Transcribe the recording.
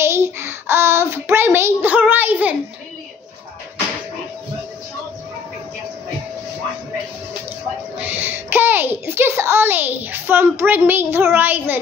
Of Bring Me the Horizon. Okay, it's just Ollie from Bring Me the Horizon.